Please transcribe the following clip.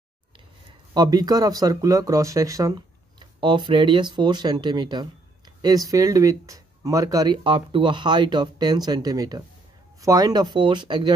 A beaker of circular cross section of radius 4 cm is filled with mercury up to a height of 10 cm. Find the force exerted.